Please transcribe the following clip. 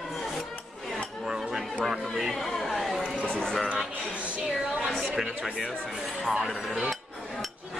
Oil and broccoli. This is spinach, I guess, and.